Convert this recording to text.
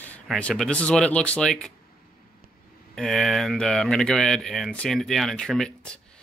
Alright, so but this is what it looks like. And I'm going to go ahead and sand it down and trim it.